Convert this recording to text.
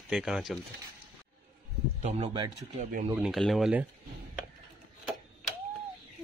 कहाँ चलते हैं। तो हम लोग बैठ चुके हैं, अभी हम लोग निकलने वाले हैं।